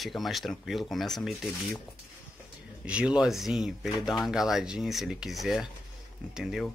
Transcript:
Fica mais tranquilo, começa a meter bico. Gilozinho, pra ele dar uma galadinha se ele quiser, entendeu?